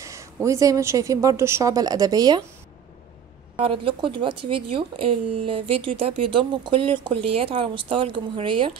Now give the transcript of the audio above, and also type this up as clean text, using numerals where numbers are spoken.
وزي ما أنتم شايفين برضو الشعبة الأدبية. هعرض لكم دلوقتي فيديو، الفيديو ده بيضم كل الكليات على مستوى الجمهورية.